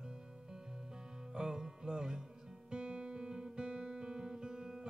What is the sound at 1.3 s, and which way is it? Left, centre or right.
Music, centre.